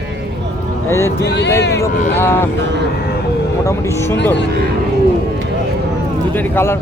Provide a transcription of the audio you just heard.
এই যে দুইটাই কিন্তু মোটামুটি সুন্দর, দুটারই কালার।